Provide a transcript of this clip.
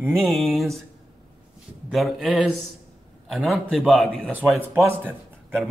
Means there is an antibody, that's why it's positive. There